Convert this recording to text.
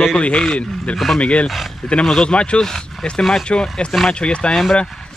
Locally Hated, del compa Miguel. Ya tenemos dos machos, este macho, este macho y esta hembra.